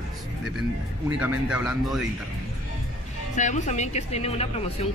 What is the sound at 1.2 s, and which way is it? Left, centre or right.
Speech, centre.